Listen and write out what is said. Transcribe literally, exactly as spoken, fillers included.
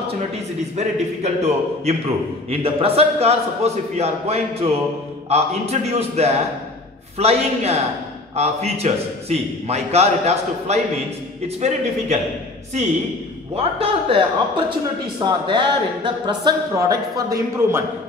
Opportunities, it is very difficult to improve. In the present car, suppose if we are going to uh, introduce the flying uh, uh, features, see, my car, it has to fly means it's very difficult. See, what are the opportunities are there in the present product for the improvement?